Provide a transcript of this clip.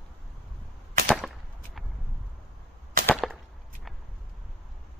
(no speech)